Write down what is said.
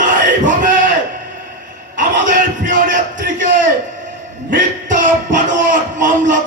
এইভাবে আমাদের প্রিয় নেত্রীকে মিথ্যা বানোয়াট মামলা।